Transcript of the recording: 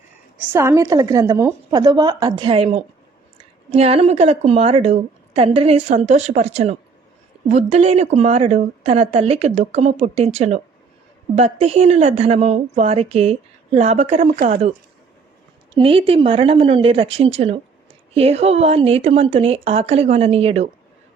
సామెతల గ్రంథము 10వ అధ్యాయము. జ్ఞానము గల కుమారుడు తండ్రిని సంతోషపరచును, బుద్ధిలేని కుమారుడు తన తల్లికి దుఃఖము పుట్టించును. భక్తిహీనుల ధనము వారికి లాభకరము కాదు. నీతి మరణము నుండి రక్షించును. యెహోవా నీతిమంతుని ఆకలిగొననీయడు.